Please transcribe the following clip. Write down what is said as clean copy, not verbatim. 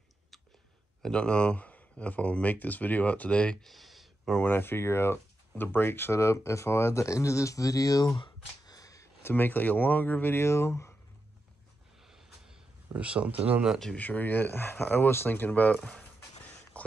I don't know if I'll make this video out today or when I figure out the brake setup, if I'll add the end of this video to make like a longer video or something. I'm not too sure yet. I was thinking about